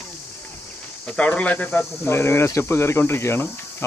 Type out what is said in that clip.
എല്ലാവരും ഇങ്ങനെ സ്റ്റെപ്പ് കയറിക്കൊണ്ടിരിക്കുകയാണ്.